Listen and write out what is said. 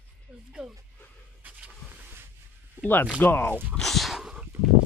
Let's go. Let's go.